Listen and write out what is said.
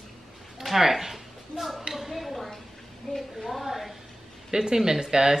All right. No, big one. Big water. 15 minutes, guys.